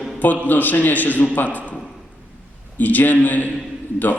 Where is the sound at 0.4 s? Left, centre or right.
Left.